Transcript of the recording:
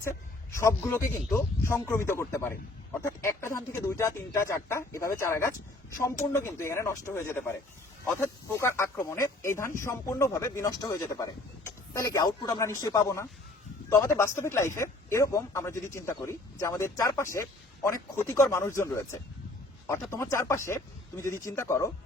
সবগুলোকে কিন্তু সংক্রমিত করতে পারে। অর্থাৎ একটা ধান থেকে দুইটা, তিনটা, চারটা এভাবে চারা গাছ সম্পূর্ণ কিন্তু এখানে নষ্ট হয়ে যেতে পারে। অর্থাৎ পোকার আক্রমণে এই ধান সম্পূর্ণভাবে বিনষ্ট হয়ে যেতে পারে। তাহলে কি আউটপুট আমরা নিশ্চয়ই পাবো না? তো আমাদের বাস্তবিক লাইফে এরকম আমরা যদি চিন্তা করি যে আমাদের চারপাশে অনেক ক্ষতিকর মানুষজন রয়েছে, অর্থাৎ তোমার চারপাশে তুমি যদি চিন্তা করো।